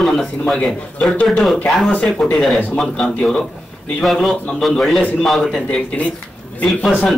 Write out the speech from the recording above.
ನನ್ನ ಸಿನಿಮಾಗೆ ದೊಡ್ಡ ದೊಡ್ಡ ಕ್ಯಾನ್ವಾಸೇ ಕೊಟ್ಟಿದ್ದಾರೆ ಸುಮಂತ್ ಕ್ರಾಂತಿ ಅವರು. ನಿಜವಾಗ್ಲೂ ನಮ್ದೊಂದು ಒಳ್ಳೆ ಸಿನಿಮಾ ಆಗುತ್ತೆ ಅಂತ ಹೇಳ್ತೀನಿ. ದಿಲ್ ಪಸಂದ್.